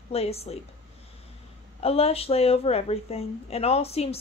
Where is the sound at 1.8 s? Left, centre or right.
Centre.